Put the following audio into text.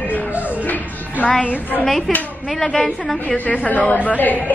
Nice. May lagayan siya ng filter sa loob.